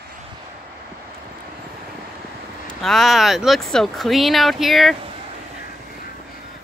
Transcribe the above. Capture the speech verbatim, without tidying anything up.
Ah, it looks so clean out here.